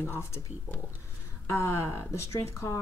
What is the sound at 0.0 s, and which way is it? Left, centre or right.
Speech, left.